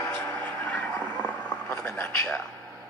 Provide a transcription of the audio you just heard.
Put them in that chair.